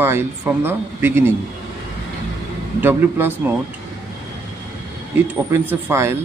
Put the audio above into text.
File from the beginning. WPlus mode, it opens a file